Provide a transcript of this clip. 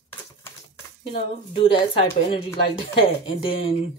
You know, do that type of energy like that. And then